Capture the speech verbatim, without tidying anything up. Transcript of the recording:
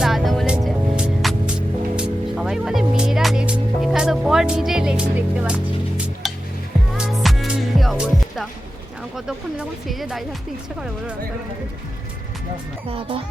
দাদা বলেছে। সবাই বলে মেয়েরা লেটু, এখানে তো বর নিজেই লেটু দেখতে পাচ্ছি। কি অবস্থা! আমার কতক্ষণ এরকম সেজে দাঁড়িয়ে থাকতে ইচ্ছা করে বলো রাস্তার মধ্যে? বাবা।